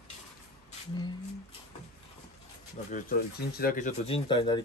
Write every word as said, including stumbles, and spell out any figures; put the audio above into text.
うん。だけどちょっと一日だけちょっと人体になり。